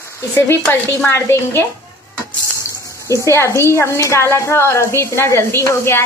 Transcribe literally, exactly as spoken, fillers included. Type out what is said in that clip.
इसे भी पलटी मार देंगे। इसे अभी हमने डाला था और अभी इतना जल्दी हो गया।